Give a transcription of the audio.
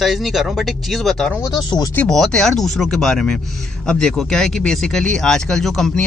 नहीं कर रहा हूँ, बट एक चीज़ बता रहा हूँ, वो तो सोचती बहुत है यार दूसरों के बारे में। अब देखो क्या है कि बेसिकली आजकल जो कंपनी।